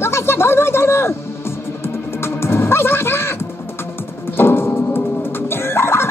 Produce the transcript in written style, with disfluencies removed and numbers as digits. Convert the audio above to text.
তোকে আজকে ধরবো ধরবো। ওই শালা খাড়া।